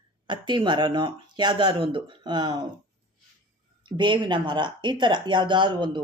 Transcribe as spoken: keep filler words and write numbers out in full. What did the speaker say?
ಹತ್ತಿ ಮರನೋ, ಯಾವ್ದಾದ್ರು ಒಂದು ಬೇವಿನ ಮರ, ಈ ಥರ ಯಾವುದಾದ್ರು ಒಂದು.